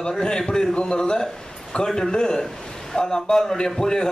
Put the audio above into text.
வருஷம் எப்படி இருக்குங்கிறத கேட்டுண்டு அந்த அம்பாளுடைய பூஜைகள்.